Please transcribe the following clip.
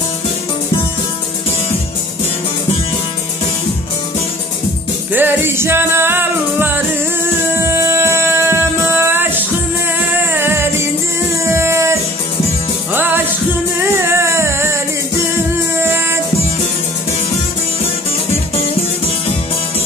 Perişan hallarım aşkın elinden, aşkın elinden.